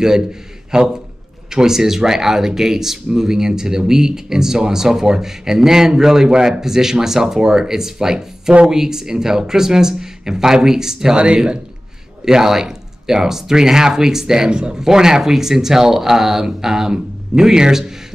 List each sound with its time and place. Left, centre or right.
0.7 s a man's voice: centre
12.3 s speech: centre